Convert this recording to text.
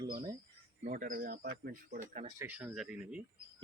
లోనే 120 అపార్ట్మెంట్స్ కూడా కన్స్ట్రక్షన్ జరిగినవి.